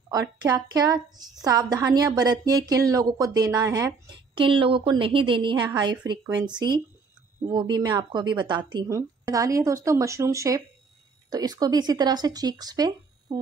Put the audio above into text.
और क्या क्या सावधानियां बरतनी है, किन लोगों को देना है, किन लोगों को नहीं देनी है हाई फ्रीक्वेंसी, वो भी मैं आपको अभी बताती हूँ। लगा ली है दोस्तों मशरूम शेप, तो इसको भी इसी तरह से चीक्स पे।